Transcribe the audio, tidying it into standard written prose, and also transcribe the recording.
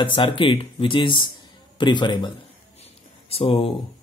Circuit which is preferable. So